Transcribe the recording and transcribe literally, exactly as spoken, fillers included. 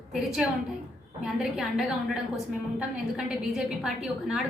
తెరిచే ఉంటాయి. మీ అందరికీ అండగా ఉండడం కోసం మేము ఉంటాం. ఎందుకంటే బీజేపీ పార్టీ ఒకనాడు.